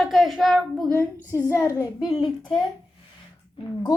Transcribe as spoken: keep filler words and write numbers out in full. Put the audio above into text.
Arkadaşlar, bugün sizlerle birlikte.